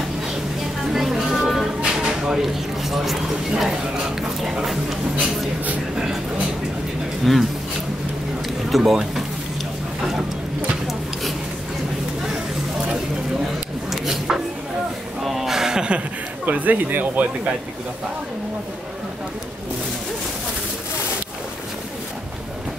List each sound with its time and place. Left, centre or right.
0.9 s music: centre
1.8 s speech: centre
7.3 s speech: centre
8.6 s speech: centre
14.0 s a sound: centre
16.4 s speech: right